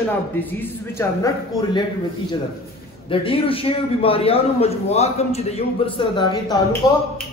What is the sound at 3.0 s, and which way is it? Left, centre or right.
A man's voice, left.